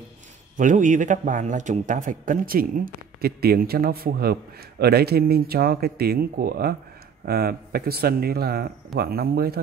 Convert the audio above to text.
Và lưu ý với các bạn là chúng ta phải cân chỉnh cái tiếng cho nó phù hợp. Ở đây thì mình cho cái tiếng của percussion đi là khoảng 50 thôi.